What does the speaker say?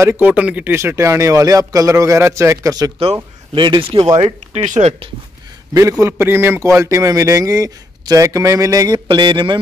सारी कॉटन की टी शर्टें आने वाली है, आप कलर वगैरह चेक कर सकते हो। लेडीज की white T shirt बिल्कुल प्रीमियम क्वालिटी में मिलेंगी, चेक में मिलेंगी, प्लेन में।